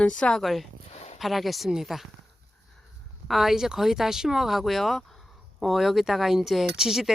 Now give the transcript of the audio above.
수확을 바라겠습니다. 아, 이제 거의 다 심어 가고요. 여기다가 이제 지지대.